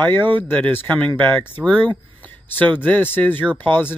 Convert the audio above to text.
diode that is coming back through. So this is your positive.